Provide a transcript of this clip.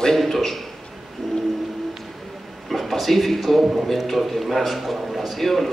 Momentos más pacíficos, momentos de más colaboración.